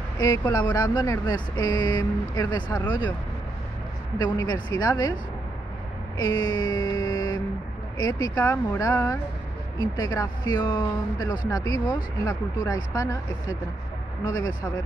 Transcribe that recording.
Colaborando en el desarrollo de universidades, ética, moral, integración de los nativos en la cultura hispana, etc. No debes saber.